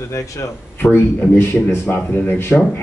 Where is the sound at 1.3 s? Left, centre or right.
Left.